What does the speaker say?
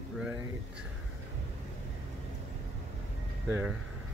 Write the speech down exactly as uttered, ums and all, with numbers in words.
Right there.